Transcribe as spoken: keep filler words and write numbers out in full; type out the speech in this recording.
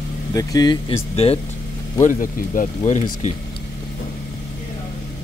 The key is dead. Where is the key? That where is his key?